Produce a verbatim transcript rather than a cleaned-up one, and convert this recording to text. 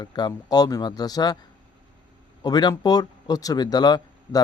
কাম কওমি মাদ্রাসা, অভিরামপুর উচ্চ বিদ্যালয়।